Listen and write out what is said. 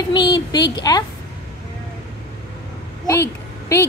Me big F. Big, big.